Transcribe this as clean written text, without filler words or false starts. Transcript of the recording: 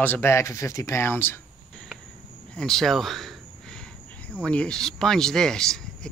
A bag for 50 pounds. And so when you sponge this, it